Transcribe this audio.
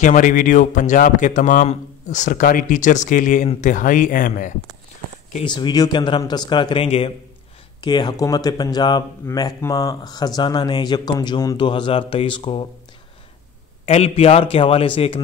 हमारी वीडियो पंजाब के तमाम सरकारी टीचर्स के लिए इंतहाई अहम है कि इस वीडियो के अंदर हम तज़किरा करेंगे कि हुकूमत पंजाब महकमा ख़जाना ने 1 जून 2023 को LPR के हवाले से एक।